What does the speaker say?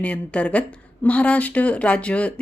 अंतर्गत महाराष्ट्र राज्य.